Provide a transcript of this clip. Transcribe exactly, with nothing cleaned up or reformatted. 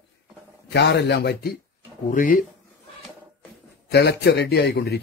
ചാറെല്ലാം വറ്റി കുറുകി തിളച്ച് റെഡിയായിക്കൊണ്ടിരിക്കും.